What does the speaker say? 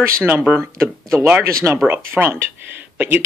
First number, the largest number up front, but you